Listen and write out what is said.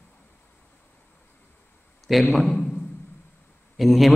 තේරුණාද? එන්නේ.